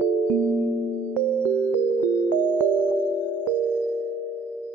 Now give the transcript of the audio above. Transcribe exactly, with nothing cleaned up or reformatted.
(no speech)